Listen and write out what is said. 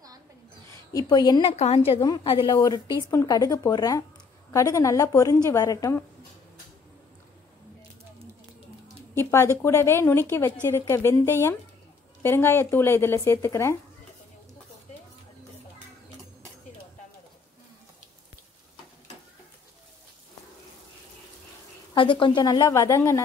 இப்போ எண்ணெய் காஞ்சதும் அதில் ஒரு டீஸ்பூன் கடுகு போடுறேன். கடுகு நல்லா பொரிஞ்சு வரட்டும். இப்போ அது கூடவே நுணுக்கி வச்சிருக்க வெந்தயம், பெருங்காயத்தூளை இதில் சேர்த்துக்கிறேன். அது கொஞ்சம் நல்லா வதங்கின.